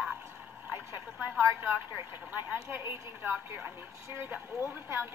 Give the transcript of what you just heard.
I checked with my heart doctor, I checked with my anti-aging doctor, I made sure that all the foundations